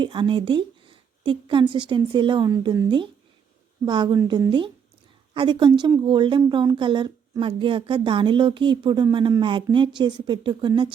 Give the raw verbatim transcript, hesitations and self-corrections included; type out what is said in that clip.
అనేది థిక్ కన్సిస్టెన్సీలో ఉంటుంది, బాగుంటుంది. అది కొంచెం golden brown colour మగ్గాక దానిలోకి ఇప్పుడు మనం మ్యాగ్నేట్ చేసి పెట్టుకున్న.